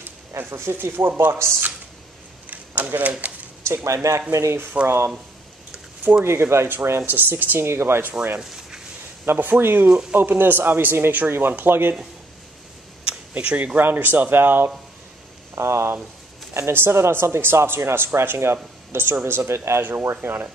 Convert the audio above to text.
And for 54 bucks, I'm going to take my Mac Mini from 4 gigabytes RAM to 16 gigabytes RAM. Now before you open this, obviously make sure you unplug it. Make sure you ground yourself out. And then set it on something soft so you're not scratching up the surface of it as you're working on it.